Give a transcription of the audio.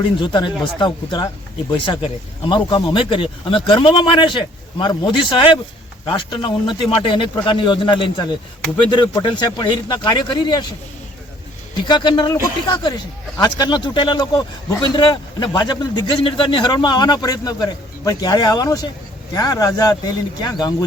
જોતા નથી, બસતા કૂતરા એ પૈસા કરે. અમારું કામ અમે કરીએ. અમે કર્મમાં માને છે. અમારા મોદી સાહેબ રાષ્ટ્રના ઉન્નતિ માટે અનેક પ્રકારની યોજના લઈને ચાલે. ભૂપેન્દ્ર પટેલ સાહેબ પણ એ રીતના કાર્ય કરી રહ્યા છે. ટીકા કરનારા લોકો ટીકા કરે છે. આજકાલના ચૂંટાયેલા લોકો ભૂપેન્દ્ર અને ભાજપના દિગ્ગજ નેતાની હરોળમાં આવવાના પ્રયત્ન કરે, પણ ક્યારે આવવાનો છે? ક્યાં રાજા તેલીને ક્યાં ગાંગુલી?